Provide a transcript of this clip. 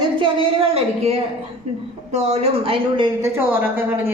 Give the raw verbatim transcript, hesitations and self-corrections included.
ചെറിയൊരു വെള്ളരിക്ക് തോലും അതിന്റെ ഉള്ളിലത്തെ ചോറൊക്കെ കളഞ്ഞ്.